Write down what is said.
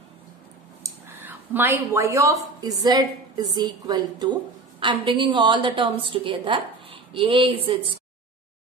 My y of z is equal to, I am bringing all the terms together, a z.